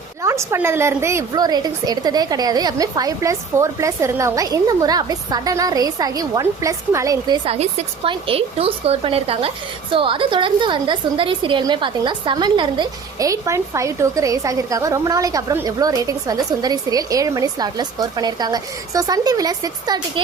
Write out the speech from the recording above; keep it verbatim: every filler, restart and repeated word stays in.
Launch பண்ணதுலேருந்து இவ்வளோ ratings எடுத்ததே கிடையாது. எப்பவுமே five plus four plus இருந்தவங்க இந்த முறை அப்படியே சடனாக ரேஸ் ஆகி ஒன் ப்ளஸ்க்கு மேலே இன்க்ரீஸ் ஆகி six point eight two score பண்ணியிருக்காங்க. ஸோ அதை தொடர்ந்து வந்த சுந்தரி சீரியலுமே பார்த்தீங்கன்னா செவன்லேருந்து eight point five டூக்கு ரேஸ் ஆகியிருக்காங்க. ரொம்ப நாளைக்கு அப்புறம் இவ்வளோ ரேட்டிங்ஸ் வந்து சுந்தரி சீரியல் ஏழு மணி ஸ்லாட்டில் ஸ்கோர் பண்ணியிருக்காங்க. ஸோ சன் டிவியில் சிக்ஸ் தேர்ட்டிக்கே.